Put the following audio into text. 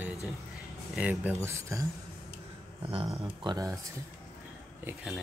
হয়ে যায়, এর ব্যবস্থা করা আছে এখানে।